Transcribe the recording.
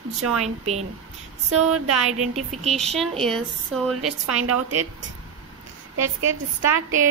Joint pain. So the identification is, so let's find out it. Let's get started.